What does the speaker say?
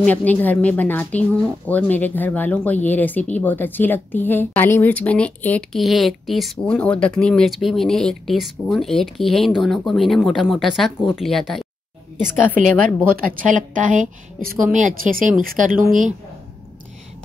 मैं अपने घर में बनाती हूँ और मेरे घर वालों को ये रेसिपी बहुत अच्छी लगती है। काली मिर्च मैंने ऐड की है 1 टीस्पून और दखनी मिर्च भी मैंने 1 टीस्पून ऐड की है। इन दोनों को मैंने मोटा मोटा सा कूट लिया था। इसका फ्लेवर बहुत अच्छा लगता है। इसको मैं अच्छे से मिक्स कर लूँगी।